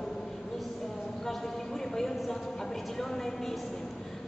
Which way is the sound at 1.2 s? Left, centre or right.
Centre.